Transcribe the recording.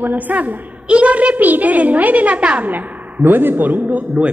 Nos habla. Y nos repite del 9 la tabla. 9 por 1, 9.